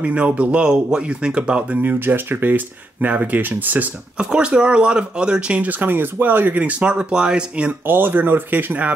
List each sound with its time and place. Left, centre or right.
0.0 s speech: right
1.7 s speech: right
4.2 s speech: centre
5.6 s speech: right
7.8 s speech: right